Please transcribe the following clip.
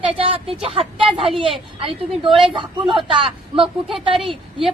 त्याची हत्या झाली आहे आणि तुम्ही डोळे झाकून होता. मग कुठेतरी हे.